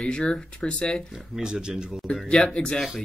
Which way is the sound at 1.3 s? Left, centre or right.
Centre.